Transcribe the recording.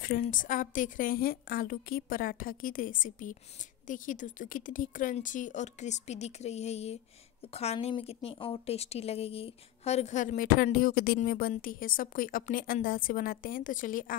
Friends, आप देख रहे हैं आलू की पराठा की रेसिपी। देखिए दोस्तों, कितनी क्रंची और क्रिस्पी दिख रही है ये, तो खाने में कितनी और टेस्टी लगेगी। हर घर में ठंडियों के दिन में बनती है, सब कोई अपने अंदाज से बनाते हैं। तो चलिए।